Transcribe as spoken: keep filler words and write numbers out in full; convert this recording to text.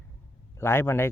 หลายปานใด